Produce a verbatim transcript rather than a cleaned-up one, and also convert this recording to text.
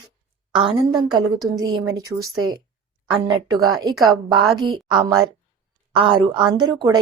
ఆనందం కలుగుతుంది ఈమెను చూస్తే అన్నట్టుగా ఇక బాగి, అమర్, ఆరు అందరూ కూడా.